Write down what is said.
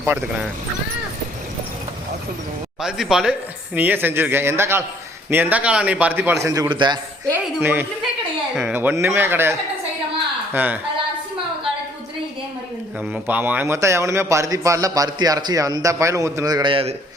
எடுத்துக்கிறேன். பருத்தி பால் நீயே செஞ்சுருக்க. எந்த காலம் நீ பருத்தி பால் செஞ்சு கொடுத்த? ஏய், இது ஒண்ணுமே கிடையாது. ஒண்ணுமே கிடையாது. செய்யறோமா? ஆ. அதுல அரிசி மாவை கலக்கி ஊத்துனா இதே மாதிரி வந்துரும். நம்ம மொத்தம் எவனுமே பருத்தி பாலில் பருத்தி அரைச்சி அந்த பாயிலும் ஊற்றுனது கிடையாது.